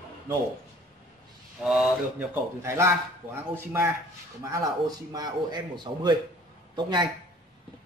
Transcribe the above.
Nổ được nhập khẩu từ Thái Lan của hãng Oshima, có mã là Oshima OS160, tốc nhanh.